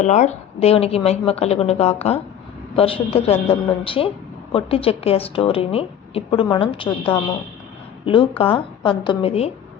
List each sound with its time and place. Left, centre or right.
0.0 s a woman's voice: left
6.8 s a woman's voice: centre
8.0 s a woman's voice: left